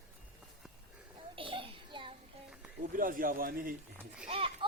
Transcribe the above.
O biraz yabani.